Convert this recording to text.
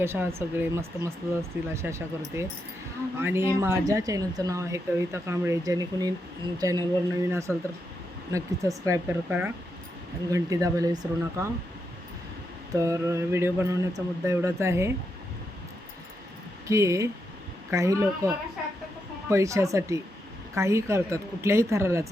कशा आहात सगळे? मस्त मस्त असतील अशी आशा करते. आणि माझ्या चॅनलचं नाव आहे कविता कांबळे. ज्याने कोणी चॅनलवर नवीन असेल तर नक्की सबस्क्राईब करा आणि घंटी दाबायला विसरू नका. तर व्हिडिओ बनवण्याचा मुद्दा एवढाच आहे की काही लोक पैशासाठी काही करतात, कुठल्याही थराला.